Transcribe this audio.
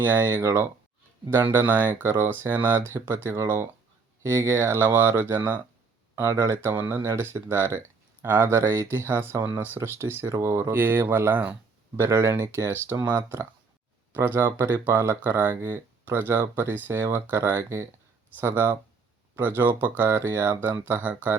ಅನುಯಾಯಿಗಳು, ದಂಡನಾಯಕರು, ಸೇನಾಧಿಪತಿಗಳು ಹೀಗೆ ಹಲವಾರು ಜನ ಆಡಳಿತವನ್ನು ನಡೆಸಿದ್ದಾರೆ. ಆದರೆ ಇತಿಹಾಸವನ್ನು ಸೃಷ್ಟಿಸಿರುವವರು ಕೇವಲ ಬೆರಳೆಣಿಕೆಯಷ್ಟು ಮಾತ್ರ. ಪ್ರಜಾಪರಿಪಾಲಕರಾಗಿ, ಪ್ರಜಾಪರಿಸೇವಕರಾಗಿ ಸದಾ ಪ್ರಜೋಪಕಾರಿಯಾದಂತಹ.